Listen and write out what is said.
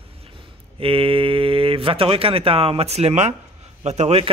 ואתה רואה כאן את המצלמה, ואתה רואה כאן.